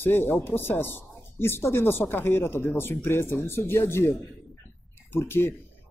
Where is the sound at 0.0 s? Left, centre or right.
Left.